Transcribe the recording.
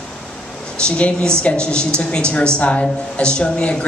She gave me sketches, she took me to her side, has shown me a great